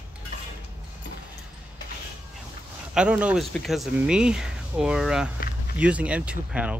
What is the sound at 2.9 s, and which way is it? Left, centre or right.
Speech, centre.